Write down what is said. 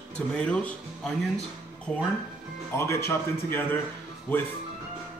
Tomatoes, onions, corn, all get chopped in together with